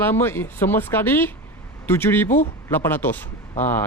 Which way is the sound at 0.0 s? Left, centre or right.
Centre.